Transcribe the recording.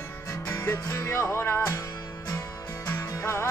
絶妙な。